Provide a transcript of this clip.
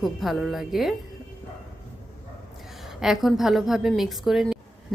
খুব ভালো লাগে। এখন ভালোভাবে মিক্স করে।